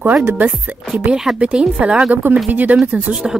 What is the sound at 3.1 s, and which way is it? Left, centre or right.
Speech, centre.